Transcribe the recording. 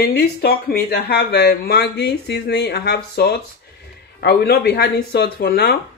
In this stock meat, I have a Maggi seasoning, I have salt. I will not be adding salt for now.